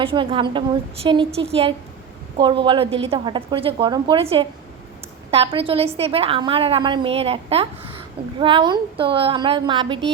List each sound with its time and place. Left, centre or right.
0.0 s a woman's voice: right